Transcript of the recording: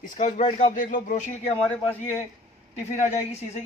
Scotch Brite का आप देख लो, ब्रोशिल के हमारे पास ये टिफिन आ जाएगी शीशे।